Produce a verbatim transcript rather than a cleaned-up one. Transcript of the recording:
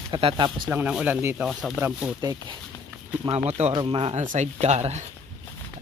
Katatapos lang ng ulan dito, sobrang putik. Mga motor, mga sidecar.